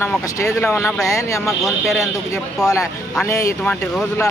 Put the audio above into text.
ఒక స్టేజ్లో ఉన్నప్పుడు ఏ నీ అమ్మ గోని పేరు ఎందుకు చెప్పుకోవాలి అనే ఇటువంటి రోజుల.